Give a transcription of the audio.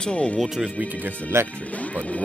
Water is weak against electric, but